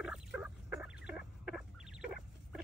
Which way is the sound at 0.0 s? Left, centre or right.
Centre.